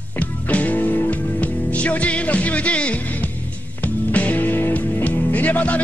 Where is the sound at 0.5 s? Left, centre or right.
Left.